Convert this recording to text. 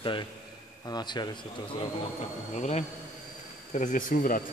A na čiare sa to zrovná. Dobre? Teraz je súvrat.